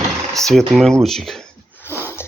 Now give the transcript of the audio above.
Свет мой лучик.